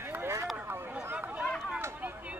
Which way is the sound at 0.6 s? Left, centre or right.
Right.